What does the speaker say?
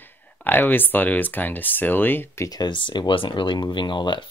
I always thought it was kind of silly because it wasn't really moving all that